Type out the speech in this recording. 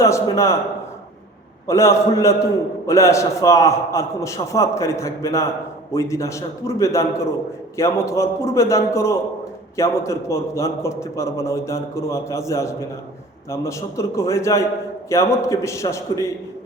আসবে না। OLA খুল্লাতু OLA শাফাআহ, আর কোনো শাফাতকারী থাকবে না। ওই দিন আসার পূর্বে দান করো, কিয়ামত হওয়ার পূর্বে দান করো, কিয়ামতের পর দান করতে পারবে না, ওই দান কোনো কাজে আসবে না। তা আমরা সতর্ক হয়ে যাই, কিয়ামতকে বিশ্বাস করি।